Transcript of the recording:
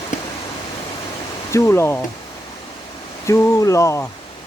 จูหลอ จูหลอ.